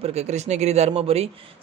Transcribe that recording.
இருக்குது. கிருஷ்ணகிரி, தருமபுரி,